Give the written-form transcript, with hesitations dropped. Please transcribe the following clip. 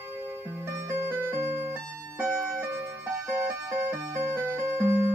(no speech)